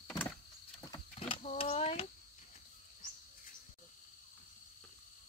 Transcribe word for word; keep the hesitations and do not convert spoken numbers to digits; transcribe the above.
Đi thôi.